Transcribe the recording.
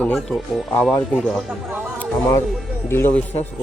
তো ও আবার কিন্তু আসবে, আমার দৃঢ় বিশ্বাস।